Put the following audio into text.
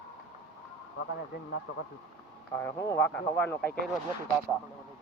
વાંકાનેર જઈને નાસ્તો કરશું. હવે હું વાંકા હવાનો કઈ કર્યો જ નથી કાકા.